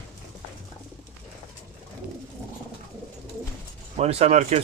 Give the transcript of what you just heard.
Manisa Merkez.